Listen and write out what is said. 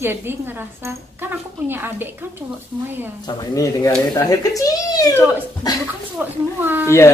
Jadi ngerasa kan aku punya adik kan cowok semua ya. Sama ini tinggal ini terakhir kecil. Cowok dulu kan cowok semua. Iya.